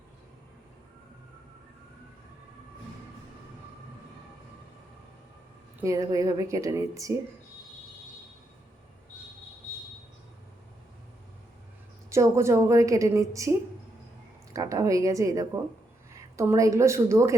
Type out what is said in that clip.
এই দেখো, এইভাবে কেটে নিচ্ছি, চৌকো চৌকো করে কেটে নিচ্ছি। কাটা হয়ে গেছে। এই দেখো, তোমরা এগুলো শুধুও।